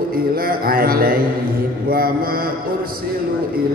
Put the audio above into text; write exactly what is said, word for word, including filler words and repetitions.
Ila alaihim. Wa ma ursilu.